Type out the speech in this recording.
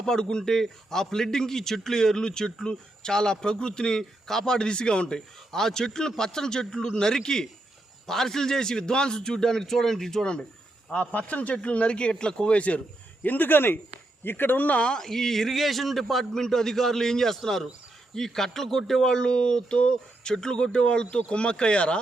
కాపాడుకుంటే ఆ ఫ్లడ్డింగ్కి చెట్లు, ఏర్లు, చెట్లు చాలా ప్రకృతిని కాపాడే దిశగా ఉంటాయి. ఆ చెట్లను, పచ్చని చెట్లు నరికి పార్సిల్ చేసి విధ్వంసం చూడడానికి చూడండి, ఆ పచ్చని చెట్లు నరికి ఇట్లా కొవ్వేశారు. ఎందుకని ఇక్కడ ఉన్న ఈ ఇరిగేషన్ డిపార్ట్మెంట్ అధికారులు ఏం చేస్తున్నారు? ఈ కట్టలు కొట్టే వాళ్ళతో, చెట్లు కొట్టే వాళ్ళతో కుమ్మక్కయ్యారా?